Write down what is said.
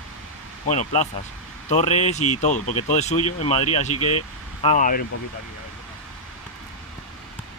Bueno, plazas, torres y todo, porque todo es suyo en Madrid, así que vamos a ver un poquito aquí, a ver qué pasa.